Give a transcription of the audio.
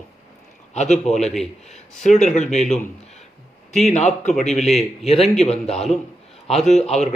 அதுபோலவே சீடர்கள் மேலும் தீ நாக்கு வடிவிலே இறங்கி வந்தாலும் அது அவர்கள்.